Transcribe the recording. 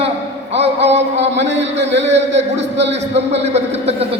ಆ ಮನೆ ಇಲ್ಲದೆ, ನೆಲೆ ಇಲ್ಲದೆ, ಗುಡಿಸಲಲ್ಲಿ, ಸ್ಲಮ್ಮಲ್ಲಿ ಬದುಕಿರ್ತಕ್ಕಂಥ.